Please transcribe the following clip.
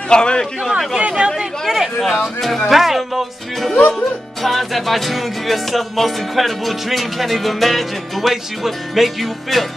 All right, keep going, keep going. Get it, Nelson, get it. Picture the most beautiful times that by tune, give yourself the most incredible dream. Can't even imagine the way she would make you feel.